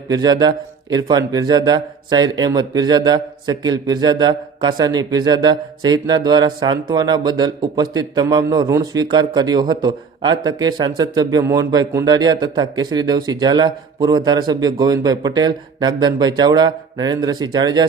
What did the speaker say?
પીરઝાદા, ઇરફાન પીરઝાદા, શાહિર અહેમદ પીરઝાદા, શકીલ પીરઝાદા, કાસાની પીરઝાદા સહિતના દ્વારા સાંત્વના બદલ ઉપસ્થિત તમામનો ઋણ સ્વીકાર કર્યો હતો. આ તકે સાંસદ સભ્ય મોહનભાઈ કુંડારિયા તથા કેસરીદેવસિંહ ઝાલા, પૂર્વ ધારાસભ્ય ગોવિંદભાઈ પટેલ, નાગદાનભાઈ ચાવડા, નરેન્દ્રસિંહ જાડેજા.